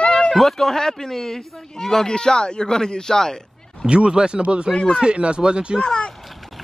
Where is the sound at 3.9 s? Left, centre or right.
Right.